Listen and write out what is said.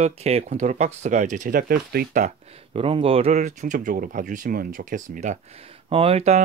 이렇게 컨트롤 박스가 이제 제작될 수도 있다. 이런 거를 중점적으로 봐주시면 좋겠습니다. 일단.